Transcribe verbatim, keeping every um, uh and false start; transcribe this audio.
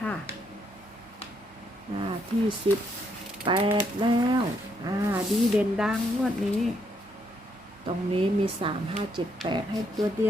ค่ะ หน้าที่สิบ แปดแล้วอ่าดีเด่นดังงวดนี้ ตรงนี้มีสามห้าเจ็ดแปดให้ตัวเดียว